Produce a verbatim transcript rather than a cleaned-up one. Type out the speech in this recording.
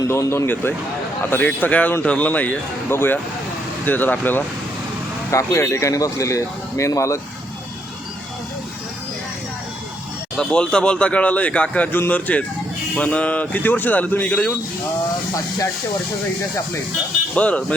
दोन दोन घेतोय. आता रेट तर काय अजून ठरलं नाही आहे, बघूया किती देतात आपल्याला. काकू या ठिकाणी बसलेले आहेत, मेन मालक. आता बोलता बोलता कळालं हे काका जुन्नरचे आहेत, पण अं, किती वर्ष झाले तुम्ही इकडे येऊन? सातशे आठशे वर्षाचा इतिहास आहे आपल्या इथला. बरं, म्हणजे.